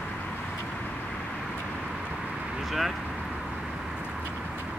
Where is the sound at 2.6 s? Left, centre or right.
Centre.